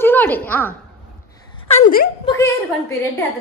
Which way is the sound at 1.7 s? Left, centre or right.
Left.